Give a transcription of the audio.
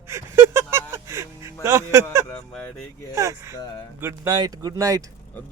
Good night, good night.